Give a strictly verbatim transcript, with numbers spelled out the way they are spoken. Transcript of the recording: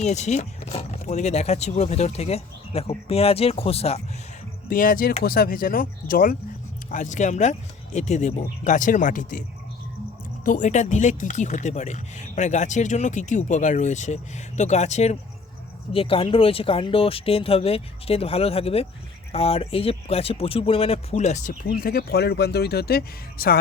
নিয়েছি, তোমাদেরকে দেখাচ্ছি পুরো ভেতর থেকে। দেখো, পেঁয়াজের খোসা, পেঁয়াজের খোসা ভেজানো জল আজকে আমরা এতে দেব গাছের মাটিতে। তো এটা দিলে কি কি হতে পারে, মানে গাছের জন্য কি কি উপকার রয়েছে? তো গাছের যে কাণ্ড রয়েছে, কাণ্ড স্ট্রেংথ হবে, স্ট্রেংথ ভালো থাকবে। আর এই যে গাছে প্রচুর পরিমাণে ফুল আসছে, ফুল থেকে ফলে রূপান্তরিত হতে সাহায্য।